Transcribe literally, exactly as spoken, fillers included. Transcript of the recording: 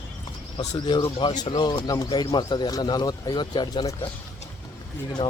ವಸುದೇವರು ಭಾಳ ಚಲೋ ನಮ್ಗೆ ಗೈಡ್ ಮಾಡ್ತದೆ ಎಲ್ಲ ನಲ್ವತ್ತು ಐವತ್ತೆರಡು ಜನಕ್ಕೆ. ಈಗ ನಾವು.